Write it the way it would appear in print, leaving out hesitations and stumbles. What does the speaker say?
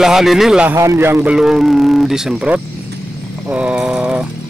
Lahan ini lahan yang belum disemprot.